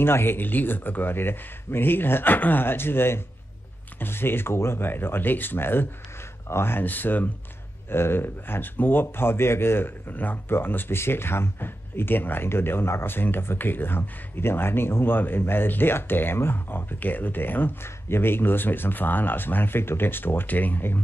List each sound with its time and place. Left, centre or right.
0.0 s speech: left